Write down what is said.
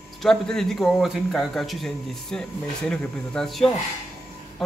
Tu vas peut-être dire que oh, c'est une caricature, c'est un dessin, mais c'est une représentation.